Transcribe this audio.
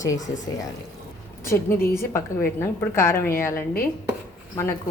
చేసేసేయాలి. చట్నీ తీసి పక్కకు పెట్టినాం. ఇప్పుడు కారం వేయాలండి. మనకు.